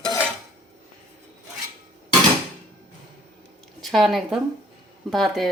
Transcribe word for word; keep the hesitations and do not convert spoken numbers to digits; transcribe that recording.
छान एकदम भात.